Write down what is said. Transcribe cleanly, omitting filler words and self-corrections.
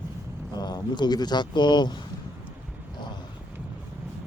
물고기도 잡고.